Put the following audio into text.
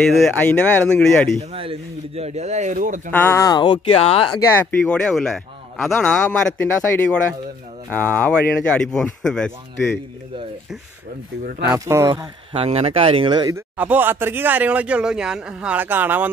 ഇത് അതിന്റെ മേലെ നിങ്ങൾ ചാടി. ആ ഓക്കെ, ആ ഗ്യാപ്പിൽ കൂടെ ആവൂല്ലേ? അതാണ് ആ മരത്തിന്റെ ആ സൈഡിൽ കൂടെ ആ വഴിയാണ് ചാടി പോകുന്നത്. ബെസ്റ്റ്. അപ്പോ അങ്ങനെ കാര്യങ്ങള് ഇത്. അപ്പോ അത്രയ്ക്ക് കാര്യങ്ങളൊക്കെ ഉള്ളൂ. ഞാൻ ആളെ കാണാൻ വന്ന.